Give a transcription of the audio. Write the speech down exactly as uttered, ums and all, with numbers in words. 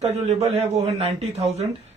का जो लेवल है वो है नाइन्टी थाउजेंड।